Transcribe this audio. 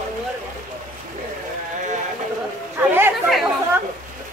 A ver, ¿cómo son?